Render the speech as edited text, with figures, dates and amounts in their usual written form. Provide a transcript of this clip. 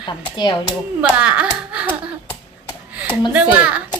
ตำแจ่วอยู่ บ้า มัน นึกว่า